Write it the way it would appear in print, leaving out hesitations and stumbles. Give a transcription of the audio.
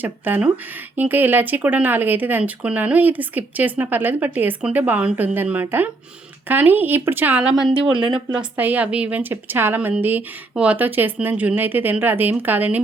చెప్తాను. ఇంకా ఇలాచీ కూడా 4 అయితే దంచుకున్నాను. ఇది స్కిప్ చేసినా పర్లేదు, బట్ వేసుకుంటే బాగుంటుంది అనమాట. కానీ ఇప్పుడు చాలామంది ఒళ్ళు నొప్పులు వస్తాయి అవి ఇవి అని చెప్పి చాలామంది వాత చేస్తుందని జున్ను అయితే తినరు. అదేం కాదండి.